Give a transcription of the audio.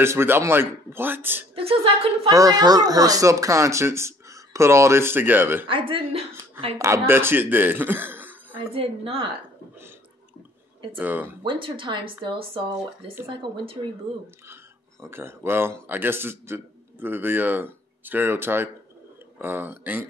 I'm like, what? Because I couldn't find my other Her one. subconscious put all this together. I didn't. I bet you it did. I did not. It's winter time still, so this is like a wintry blue. Okay. Well, I guess the stereotype ain't.